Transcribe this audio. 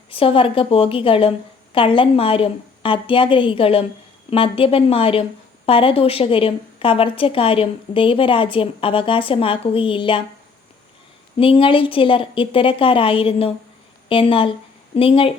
സ്വവർഗഭോഗികളും കള്ളന്മാരും അത്യാഗ്രഹികളും മദ്യപന്മാരും പരദൂഷകരും കവർച്ചക്കാരും ദൈവരാജ്യം അവകാശമാക്കുകയില്ല. നിങ്ങളിൽ ചിലർ ഇത്തരക്കാരായിരുന്നു. എന്നാൽ നിങ്ങൾ